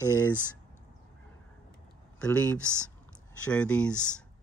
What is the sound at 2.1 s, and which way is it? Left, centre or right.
Speech, centre.